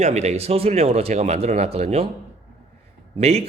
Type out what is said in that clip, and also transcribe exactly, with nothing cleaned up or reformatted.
중요합니다. 이 서술형으로 제가 만들어 놨거든요. Make.